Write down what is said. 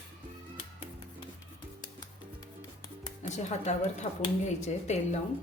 असे हातावर थापून घ्यायचे तेल लावून.